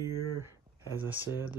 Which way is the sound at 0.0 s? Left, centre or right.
Centre.